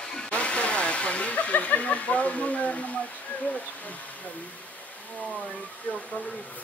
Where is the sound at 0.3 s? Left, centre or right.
Left.